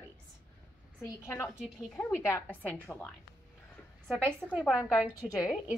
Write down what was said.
So you cannot do picot without a central line. So basically what I'm going to do is